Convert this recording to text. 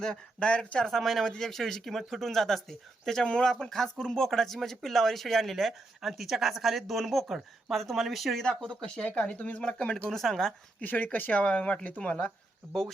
Direct 4-6 महिन्यामध्ये त्या शेळीची किंमत फुटून जात असते. त्याच्यामुळं आपण खास करून बोकडाची म्हणजे पिल्लावाली शेळी आणलेली आहे आणि तिच्या खास खाली दोन बोकड. मग आता तुम्हाला मी शेळी दाखवतो कशी आहे का आणि तुम्हीच मला कमेंट करून सांगा की शेळी कशी वाटली तुम्हाला. बघू.